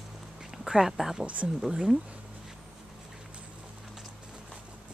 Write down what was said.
Crab apples in bloom.